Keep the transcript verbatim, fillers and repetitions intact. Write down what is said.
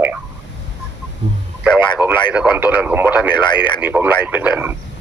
อืม แต่ว่าให้ผมไล่ซะก่อนตัวนั้นผมบ่ทันได้ไล่อันนี้ผมไล่เป็นอัน